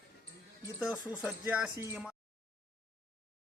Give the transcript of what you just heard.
इथं सुसज्ज अशी.